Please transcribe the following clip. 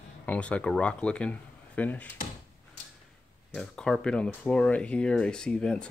Almost like a rock looking finish. You have carpet on the floor right here, AC vents